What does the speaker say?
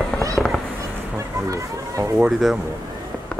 あ、ありがとう。あ、終わりだよ、もう。